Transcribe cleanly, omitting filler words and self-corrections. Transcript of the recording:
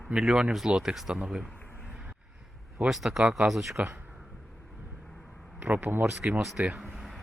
Мільйонів злотих становив. Ось така казочка про поморські мости.